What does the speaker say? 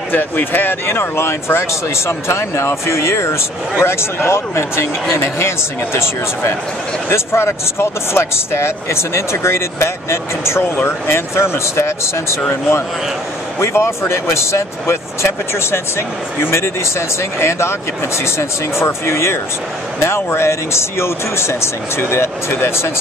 That we've had in our line for actually some time now, a few years, we're actually augmenting and enhancing at this year's event. This product is called the FlexStat. It's an integrated BACnet controller and thermostat sensor in one. We've offered it with temperature sensing, humidity sensing, and occupancy sensing for a few years. Now we're adding CO2 sensing to that sensing.